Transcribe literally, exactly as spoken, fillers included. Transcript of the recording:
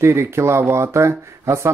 киловатта, а сам